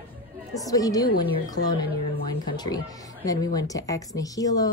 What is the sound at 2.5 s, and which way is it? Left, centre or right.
Speech, centre.